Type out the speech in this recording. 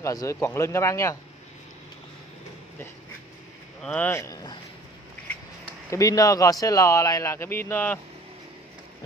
Ở dưới Quảng Ninh các bác nhá. Đấy. Cái pin GCL này là cái pin.